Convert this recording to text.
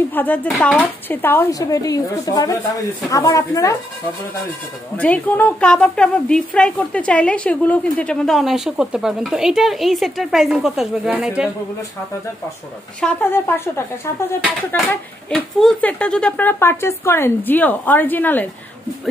ভাজার যে তাওয়া, সে তাওয়া হিসেবে এটা ইউজ করতে পারবেন। আবার আপনারা যে কোনো কাবাব টাবাব ডিপ ফ্রাই করতে চাইলে সেগুলো কিন্তু এটার মধ্যে অনায়াসে করতে পারবেন। তো এটার এই সেটটার প্রাইসিং কত আসবে গ্রানাইটের? 7500 টাকা। 7500 টাকা। 7500 টাকায় এই ফুল সেটটা যদি আপনারা পারচেস করেন জিও অরিজিনালের।